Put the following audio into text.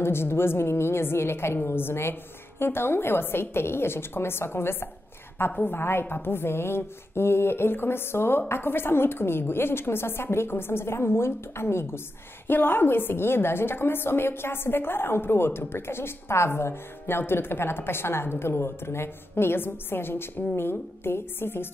De duas menininhas e ele é carinhoso, né? Então eu aceitei e a gente começou a conversar. Papo vai, papo vem, e ele começou a conversar muito comigo. E a gente começou a se abrir, começamos a virar muito amigos. E logo em seguida, a gente já começou meio que a se declarar um pro outro, porque a gente tava na altura do campeonato apaixonado um pelo outro, né? Mesmo sem a gente nem ter se visto.